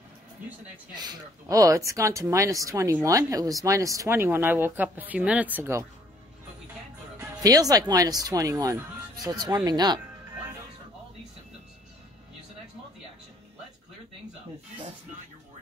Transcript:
Oh, it's gone to minus 21. It was minus 20 when I woke up a few minutes ago. Feels like minus 21, so it's warming up. One dose for all these symptoms. Mucinex Multi-Action. Let's clear things up. This is not your